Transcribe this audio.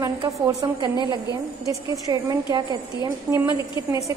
1 का फोर्थ सम करने लगे हैं, जिसकी स्टेटमेंट क्या कहती है, निम्नलिखित में से।